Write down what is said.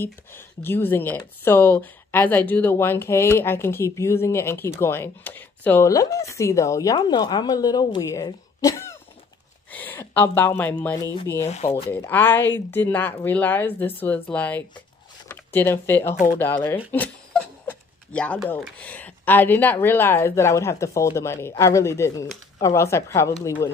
Using it. So as I do the 1K, I can keep using it and keep going. So let me see though. Y'all know I'm a little weird about my money being folded. I did not realize this was like, didn't fit a whole dollar. Y'all know. I did not realize that I would have to fold the money. I really didn't, or else I probably wouldn't.